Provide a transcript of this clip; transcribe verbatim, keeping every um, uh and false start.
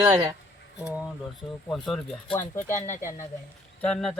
કેટલા છે? દોઢસો, પાંચસો રૂપિયા. પાંચસો ચાર ના ચાર ના ગણે. ચાર ના.